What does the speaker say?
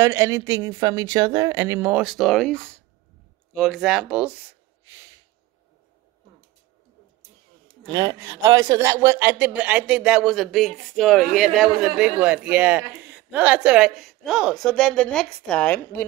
Learn anything from each other? Any more stories or examples? Yeah. All right. So that was I think that was a big story. Yeah, that was a big one. Yeah. No, that's all right. No. So then the next time we